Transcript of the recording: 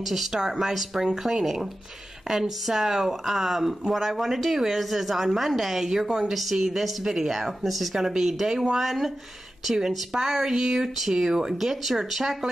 To start my spring cleaning. And so what I want to do is on Monday, you're going to see this video. This is going to be day one to inspire you to get your checklist.